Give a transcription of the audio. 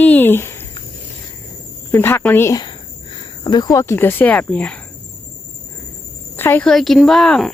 นี่ เป็นผักอันนี้ เอาไปคั่วกินกระแซบเนี่ย ใครเคยกินบ้าง